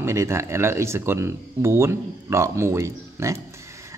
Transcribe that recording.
មានន័យថាឥឡូវ x គុណ4ដក1ណា។